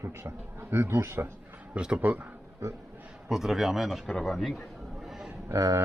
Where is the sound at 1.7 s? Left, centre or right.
Centre.